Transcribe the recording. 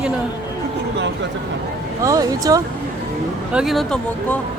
여기는 큰 도로 나올까 잠깐. 어, 있죠? 여기는 또 먹고.